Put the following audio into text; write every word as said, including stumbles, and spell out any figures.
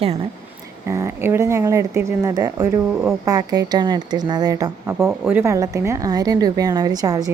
ആണ്. ഇവിടെ ഞങ്ങൾ എടുത്തിരുന്നത് ഒരു പാക്കായിട്ടാണ് എടുത്തിരുന്നത് കേട്ടോ. അപ്പോൾ ഒരു വള്ളത്തിന് ആയിരം രൂപയാണ് അവർ ചാർജ്.